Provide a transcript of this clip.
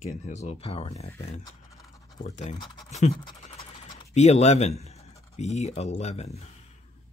Getting his little power nap in. Poor thing. B11. B11.